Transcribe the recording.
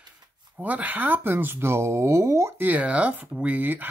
What happens though if we